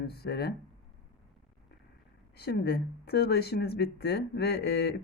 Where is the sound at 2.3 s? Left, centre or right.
Left.